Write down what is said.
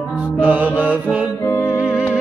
ללבנים.